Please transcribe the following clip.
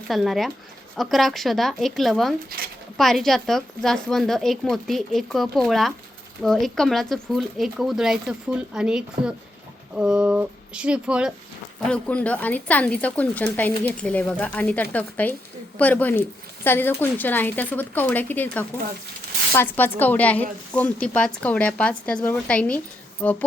चालणाऱ्या 11 अक्षदा, एक लवंग, पारिजातक, जास्वंद, एक मोती, एक पोवळा, एक कमळाचं फूल, एक उधळायचं फूल आणि एक श्रीफळ, हळकुंड आणि चांदीचा कुंचन ताईंनी घेतलेलं आहे बघा. आणि त्या टकताई परभणी चांदीचं कुंचन आहे. त्यासोबत कवड्या किती आहेत काकू? पाच पाच कवड्या आहेत. गोमती 5, कवड्या 5. त्याचबरोबर ताईंनी.